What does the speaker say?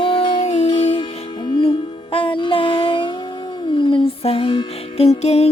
ย ไอ้หนุ่มบ้านไหน มันใส่กางเกง